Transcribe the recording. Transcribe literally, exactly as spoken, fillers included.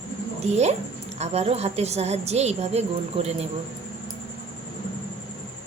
দিয়ে আবারও হাতের সাহায্যে এইভাবে গোল করে নেব।